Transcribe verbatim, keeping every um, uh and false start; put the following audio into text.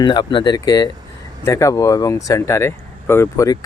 আপনাদেরকে দেখাবো এবং সেন্টারে পরীক্ষা।